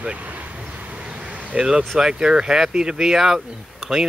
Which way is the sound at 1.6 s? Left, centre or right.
Centre.